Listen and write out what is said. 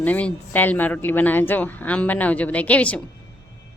નવીન સ્ટાઇલમાં રોટલી બનાવે. જો આમ બનાવજો બધા, કેવી છું?